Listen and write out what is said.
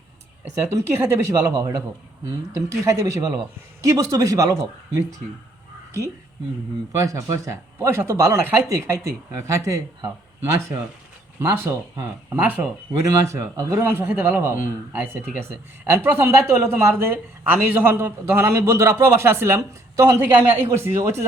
আচ্ছা, তুমি কি খাইতে বেশি ভালো পাও এটা কও। তুমি কি খাইতে বেশি ভালো পাও? কি বস্তু বেশি ভালো পাও? মিষ্টি। কি? পয়সা, পয়সা। পয়সা তো ভালো না, খাইতে খাইতে। খাইতে। হ্যাঁ। মাংস। মাংস? হ্যাঁ। মাংস। গরু মাংস। ও, গরুর মাংস খাইতে ভালো পাও? হুম। আচ্ছা, ঠিক আছে। এখন প্রথম দায়িত্ব হলো তোমার যে আমি যখন আমি বন্ধুরা প্রবাসে আসছিলাম তখন থেকে আমি ই করছি যে।